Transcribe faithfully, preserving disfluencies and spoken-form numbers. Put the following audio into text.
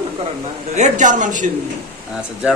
করেন না, red German shield. আচ্ছা।